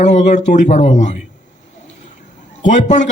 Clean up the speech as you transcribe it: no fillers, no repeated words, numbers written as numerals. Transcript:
વગર તોડી પાડવામાં આવી. કોઈ પણ.